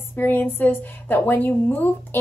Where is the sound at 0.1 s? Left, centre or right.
Left.